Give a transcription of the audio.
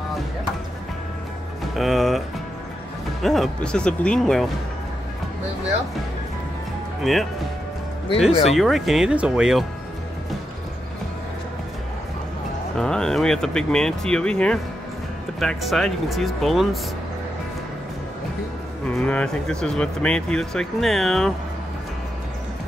Oh, this is a baleen whale. Baleen whale? Yeah. It is, so you're right, Kenny, it is a whale. And then we got the big manatee over here. The back side, you can see his bones. And I think this is what the manatee looks like now.